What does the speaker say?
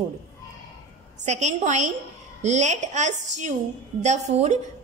Second point, let us chew the food.